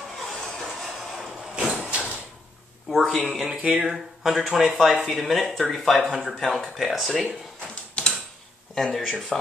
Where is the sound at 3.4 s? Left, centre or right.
Right.